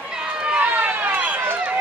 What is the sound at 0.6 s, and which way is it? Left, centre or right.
Run, right.